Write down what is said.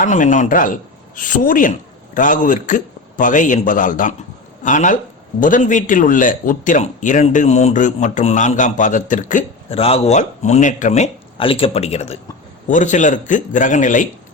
காரணம் என்னவென்றால் சூரியன் ராகுவிற்கு பகை என்பதால் தான். ஆனால் புதன் வீட்டில் உள்ள உத்திரம் 2, 3 மற்றும் 4ஆம் பாதத்திற்கு ராகுவால் முன்னேற்றமே அளிக்கப்படுகிறது. ஒரு சிலருக்கு கிரகநிலை